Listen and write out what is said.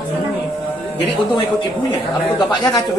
Jadi untung ikut ibunya, kalau ikut bapaknya kacau.